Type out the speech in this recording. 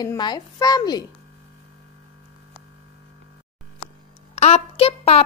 In my family. आपके पापा।